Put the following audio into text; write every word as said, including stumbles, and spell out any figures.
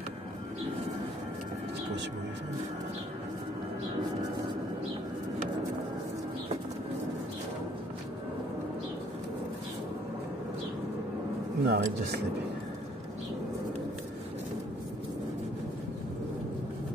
It's possible. No, it's just sleeping.